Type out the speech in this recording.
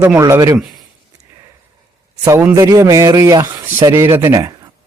ഉള്ളവരും സൗന്ദര്യമേറിയ ശരീരത്തിന്.